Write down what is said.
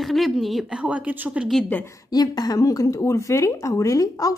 يغلبني، يبقى هو أكيد شاطر جدا. يبقى ممكن تقول very أو really أو.